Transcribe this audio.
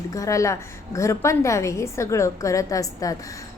घराला घरपण द्यावे, हे सगळं करत असतात.